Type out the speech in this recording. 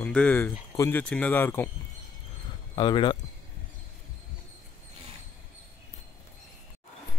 வந்து கொஞ்சம் சின்னதாக இருக்கும் அதை விட.